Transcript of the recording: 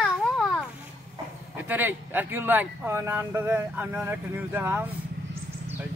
এতারে আর কি ভাই? না, আমি অনেক নিউজ দেখাম।